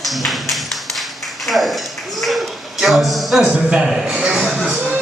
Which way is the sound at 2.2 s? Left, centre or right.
Centre.